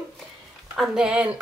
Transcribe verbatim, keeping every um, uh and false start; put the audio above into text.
And then